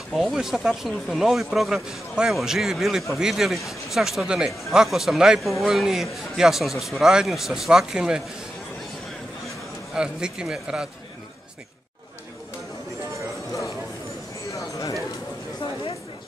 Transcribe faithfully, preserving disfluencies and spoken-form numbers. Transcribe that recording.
A ovo je sad apsolutno novi program, pa evo, živi bili pa vidjeli, zašto da ne. Ako sam najpovoljniji, ja sam za suradnju sa svakime, a nikime rad s nikim.